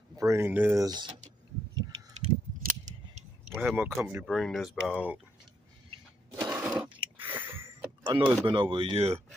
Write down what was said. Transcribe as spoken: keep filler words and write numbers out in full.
Bring this. I had my company bring this about, I know it's been over a year.